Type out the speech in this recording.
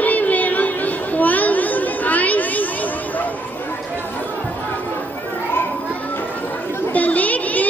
Everywhere was ice. The lake.